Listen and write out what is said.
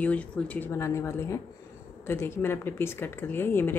Useful चीज़ बनाने वाले हैं। तो देखिए मैंने अपने पीस कट कर लिया, ये मेरे।